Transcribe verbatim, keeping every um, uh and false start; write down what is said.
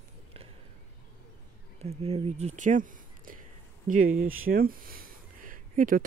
Także widzicie, dzieje się. I tutaj.